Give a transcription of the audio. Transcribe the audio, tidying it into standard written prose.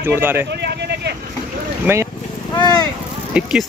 जोरदार है। मैं 21।